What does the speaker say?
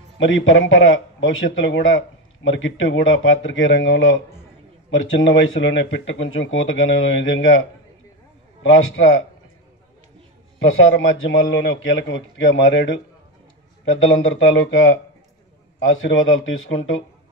మరి ఈ పరంపర భవిష్యత్తులో కూడా మరి కిట్టు కూడా పాత్రికేయ రంగంలో మరి చిన్న వయసులోనే పిట్ట కొంచెం కూతగన విధంగా రాష్ట్ర ప్రసార మాధ్యమాల్లోనే ఒక కీలక వ్యక్తిగా మారాడు. పెద్దలందరి తాలూకా ఆశీర్వాదాలు తీసుకుంటూ.